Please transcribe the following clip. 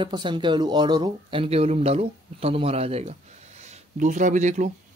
पास N का value order हो, N के वैल्यू में डालो, उतना तुम्हारा आ जाएगा। दूसरा भी देख लो।